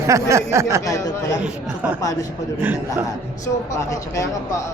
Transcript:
Hindi, yun nga, kaya nga Title pa lang. So, paano siya panoorin ng lahat? So, Bakit siya kaya nga pa,